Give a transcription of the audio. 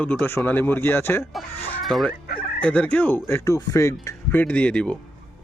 দুটো সোনালী মুরগি আছে, তো আমরা এদেরকেও একটু ফিড দিয়ে দিব।